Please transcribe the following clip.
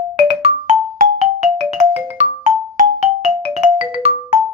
(no speech)